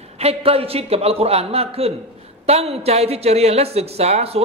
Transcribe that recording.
ให้ใกล้ชิดกับอัลกุรอานมากขึ้นตั้งใจที่จะเรียนและศึกษาสุ